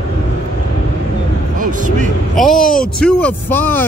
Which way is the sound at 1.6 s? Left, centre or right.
Right.